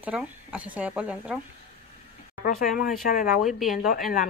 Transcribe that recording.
Así se ve por dentro. Procedemos a echar el agua hirviendo en la